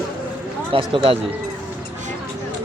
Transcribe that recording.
কাজ তো কাজই।